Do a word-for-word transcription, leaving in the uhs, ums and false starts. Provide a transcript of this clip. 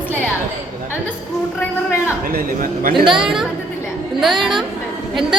മനസ്സിലായാ? അതിന്റെ screw driver വേണം. എന്താ വേണം? പറ്റത്തില്ല. എന്താ വേണം? എന്താ?